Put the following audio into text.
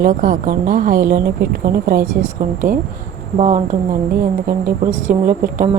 కాకుండా హైలోనే పెట్టుకొని ఫ్రై చేసుకుంటే బాగుంటుందండి. ఎందుకంటే ఇప్పుడు సిమ్లో పెట్టామంటే.